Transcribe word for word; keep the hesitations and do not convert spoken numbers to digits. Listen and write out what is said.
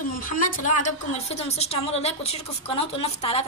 ام محمد. فلو عجبكم الفيديو ما تنسوش تعملوا لايك وتشتركوا في القناة وتقولوا لنا في التعليقات.